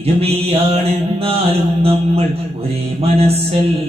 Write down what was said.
ഇരുമയാണെന്നാലും നമ്മൾ ഒരേ മനസ്സല്ലേ.